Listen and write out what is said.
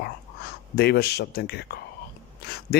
ദൈവശബ്ദം കേൾക്കൂ.